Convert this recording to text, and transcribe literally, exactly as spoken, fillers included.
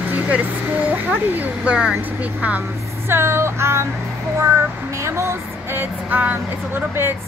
Do you go to school? How do you learn to become? So um, for mammals, it's, um, it's a little bit